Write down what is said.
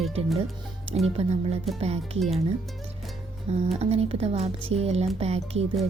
ആയിട്ടുണ്ട്. ഇനിയിപ്പോൾ നമ്മളത് പാക്ക് ചെയ്യാണ്. അങ്ങനെ ഇപ്പോൾ വാപ്ചി എല്ലാം പാക്ക് ചെയ്ത്.